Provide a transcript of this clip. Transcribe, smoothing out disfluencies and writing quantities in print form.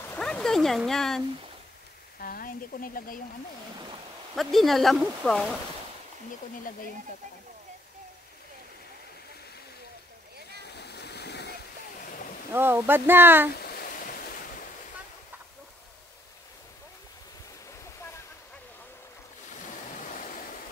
Bakit ganyan yan? Ah, hindi ko nilagay yung ano eh. Ba't dinala mo pa? Hindi ko nilagay yung sa taas. Oh, ubad na.